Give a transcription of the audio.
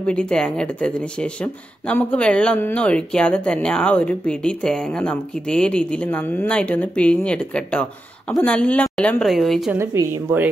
പിടി തേങ്ങ എടുത്തതിന് ശേഷം നമുക്ക് വെള്ളമൊന്നും ഒഴിക്കാതെ തന്നെ ആ ഒരു പിടി തേങ്ങ നമുക്ക് ഇതേ രീതിയിൽ നന്നായിട്ടൊന്ന് പിഴിഞ്ഞെടുക്കട്ടോ. അപ്പോൾ നല്ല ബലം പ്രയോഗിച്ചൊന്ന് പിഴിയുമ്പോഴേക്കും.